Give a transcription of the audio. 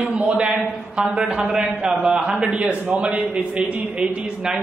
More than 100 years. Normally it's 80s, 90s.